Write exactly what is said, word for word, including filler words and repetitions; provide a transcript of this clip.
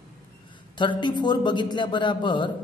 Thirty four बघितल्याबरोबर.